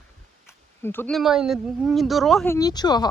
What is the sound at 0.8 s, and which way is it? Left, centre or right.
Speech, centre.